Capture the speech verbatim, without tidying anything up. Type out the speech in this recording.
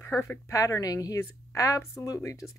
Perfect patterning. He is absolutely just